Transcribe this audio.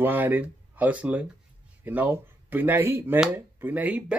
Grinding, hustling, you know. Bring that heat, man. Bring that heat back.